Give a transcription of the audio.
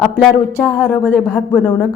आपल्या रोजच्या आहारामध्ये भाग बनवणं.